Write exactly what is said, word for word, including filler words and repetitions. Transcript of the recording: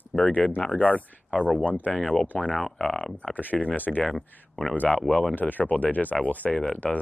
Very good in that regard. However, one thing I will point out, um, after shooting this again, when it was out well into the triple digits, I will say that it does